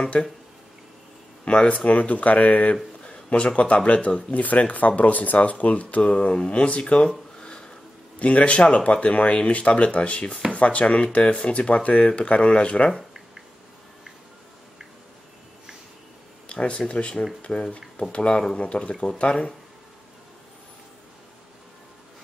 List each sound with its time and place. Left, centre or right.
1.4 s speech: left
7.1 s a sound: centre
8.2 s speech: left
16.4 s speech: left